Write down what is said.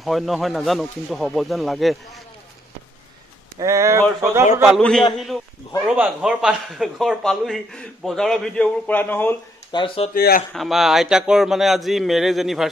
হয় নহয় নাজানো, কিন্তু হ'ব যেন লাগে। ঘৰ পালোহি, আহিলো ঘৰ পালোহি। বজাৰৰ ভিডিঅ'বোৰ কৰা নহ'ল। তাৰপিছত এয়া আমাৰ আইতাকৰ মানে আজি মেৰেজ এনিভাৰ্চাৰী।